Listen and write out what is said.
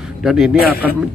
Dan ini akan